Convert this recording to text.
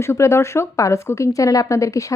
সুপ্রিয় দর্শক, পারস কুকিং চ্যানেলে আপনাদেরকে।